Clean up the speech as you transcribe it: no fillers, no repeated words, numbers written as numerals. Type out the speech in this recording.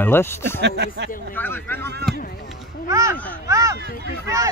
List.